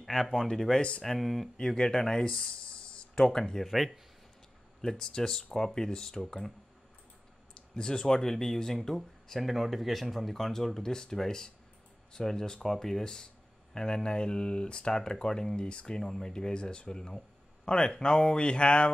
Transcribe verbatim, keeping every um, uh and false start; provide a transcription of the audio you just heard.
App on the device, and you get a nice token here, right? Let's just copy this token. This is what we'll be using to send a notification from the console to this device. So I'll just copy this and then I'll start recording the screen on my device as well now. All right, now we have